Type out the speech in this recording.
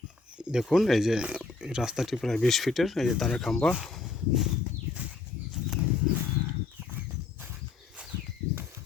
দেখুন, এই যে রাস্তাটি প্রায় 20 ফিটের, এই যে তারের খাম্বা।